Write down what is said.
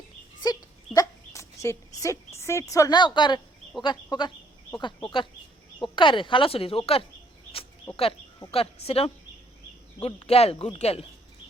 Sit the sit sit sit சொன்னா உட்காரு உட்கார் உட்கார் உட்கார் உட்கார் உட்காரு. ஹலோ சொல்லிடு. உட்கார் உட்கார் உட்கார். Sit down. Good girl, good girl.